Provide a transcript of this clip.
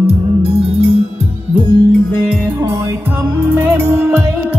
Vụng về hỏi thăm em mấy.